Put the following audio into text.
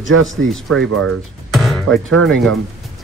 Adjust these spray bars by turning them.